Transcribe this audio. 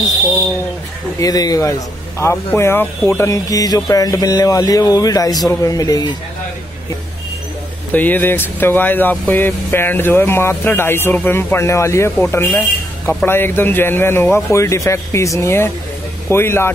तो ये देखिए गाइस, आपको यहाँ कॉटन की जो पैंट मिलने वाली है वो भी 250 रुपये में मिलेगी। तो ये देख सकते हो गाइस, आपको ये पैंट जो है मात्र 250 रुपये में पड़ने वाली है कॉटन में। कपड़ा एकदम जेन्युइन होगा, कोई डिफेक्ट पीस नहीं है, कोई लाट।